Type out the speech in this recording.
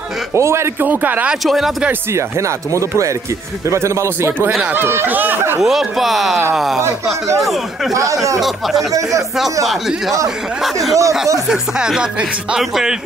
Ou o Eric Roncarati ou o Renato Garcia. Renato, mandou pro Eric. Vem batendo o balãozinho pro Renato. Opa! Não vale, já. Você sai da frente. Eu perdi.